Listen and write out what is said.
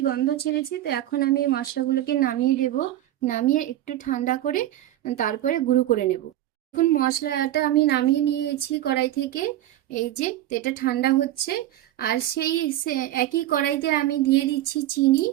গন্ধ ছেড়েছে। তো এখন আমি এই মশলাগুলোকে নামিয়ে দেব। নামিয়ে একটু ঠান্ডা করে তারপরে গুঁড়ো করে নেব। এখন মশলাটা আমি নামিয়ে নিয়েছি কড়াই থেকে। এই যে এটা ঠান্ডা হচ্ছে। আর সেই একই কড়াইতে আমি দিয়ে দিচ্ছি চিনি।